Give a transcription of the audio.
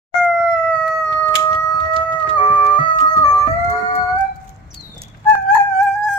(no speech)